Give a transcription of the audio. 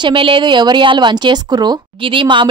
లేదు, ఎవరి వాళ్ళు వంచేసుకుర్రు. గిది మామిడి.